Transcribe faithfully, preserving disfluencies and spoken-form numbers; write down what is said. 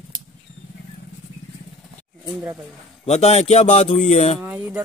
इंदिरा भाई बताएं क्या बात हुई है? हाँ, इधर।